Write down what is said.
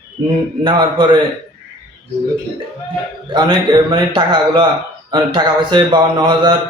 নেওয়ার পরে অনেক মানে টাকাগুলো, টাকা পয়সা 52,000।